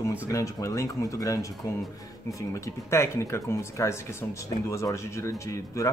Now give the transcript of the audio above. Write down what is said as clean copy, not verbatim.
Muito grande, com um elenco muito grande, com, enfim, uma equipe técnica, com musicais que tem 2 horas de duração.